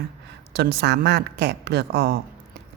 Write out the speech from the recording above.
จนสามารถแกะเปลือกออก